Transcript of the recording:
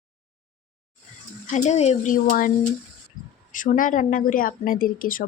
Hello everyone, সোনার রান্নাঘরে আপনাদেরকে।